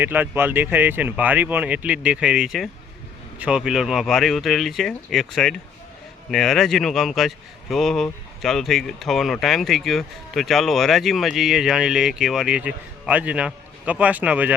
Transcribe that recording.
એટલા જ પાલ દેખાઈ રહી છે અને ભારી પણ એટલી જ દેખાઈ રહી છે. 6 પિલરમાં ભારી ઉતરેલી છે એક સાઈડ. ને હરાજીનું કામકાજ જો ચાલુ થવાનો ટાઈમ થઈ ગયો, તો ચાલો હરાજીમાં જઈએ, જાણી લઈએ કેવા રહે છે આજના કપાસના બજાર.